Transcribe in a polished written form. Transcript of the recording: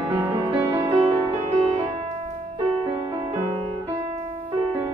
(no speech)